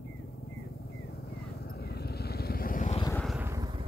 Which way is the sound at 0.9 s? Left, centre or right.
Left.